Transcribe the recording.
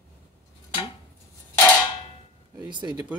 É isso aí. Depois.